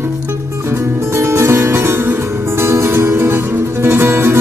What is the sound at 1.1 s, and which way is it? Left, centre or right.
Music, right.